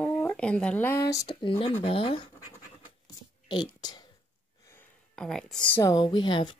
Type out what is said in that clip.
4, and the last number 8. All right, so we have